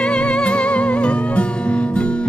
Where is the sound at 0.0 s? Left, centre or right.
Left.